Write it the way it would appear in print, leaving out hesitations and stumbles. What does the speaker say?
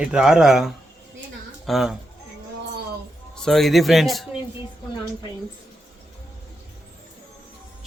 ఇటు రారా. సో ఇది ఫ్రెండ్స్. నేను తీసుకున్నాను ఫ్రెండ్స్.